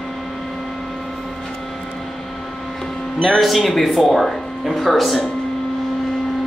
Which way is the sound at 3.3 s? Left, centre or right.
Centre.